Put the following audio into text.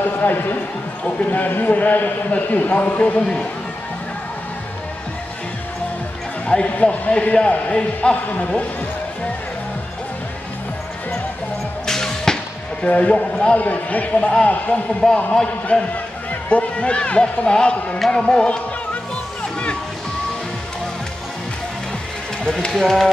Het rijtje. Ook een nieuwe rijder van Tiel. Gaan we veel van zien. Eigen klas 9 jaar, race 8 inmiddels. Het Jochem van Alebeek, Rick van der Aa, Sven van Baal, Maaike Drent, Bob Smit, Lars van der Hatert en Menno Moors. Dat is